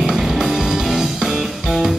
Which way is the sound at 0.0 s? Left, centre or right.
Centre.